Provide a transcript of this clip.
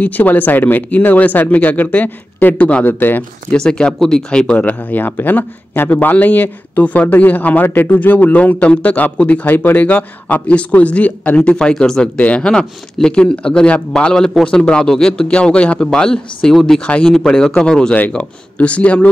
पीछे वाले साइड में, इनर वाले साइड में क्या करते हैं, टैटू बना देते हैं, जैसे कि आपको दिखाई पड़ रहा है यहाँ पे, है ना। यहाँ पे बाल नहीं है तो फर्दर ये हमारा टैटू जो है वो लॉन्ग टर्म तक आपको दिखाई पड़ेगा, आप इसको इजीली आइडेंटिफाई कर सकते हैं, है ना। लेकिन अगर यहाँ बाल वाले पोर्शन बना दोगे तो क्या होगा, यहाँ पे बाल से वो दिखाई ही नहीं पड़ेगा, कवर हो जाएगा। तो इसलिए हम लोग